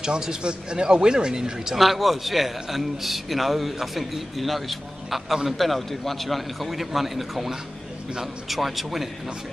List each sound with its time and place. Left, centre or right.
0.0 s speech: centre
1.8 s a man's voice: centre